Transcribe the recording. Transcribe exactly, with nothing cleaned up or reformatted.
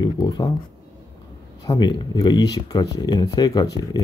육, 오, 사, 삼, 일. 얘가 이십 가지, 얘는 세 가지.